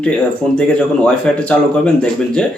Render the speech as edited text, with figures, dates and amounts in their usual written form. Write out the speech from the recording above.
phone থেকে যখন ওয়াইফাইটা চালু করবেন, দেখবেন যে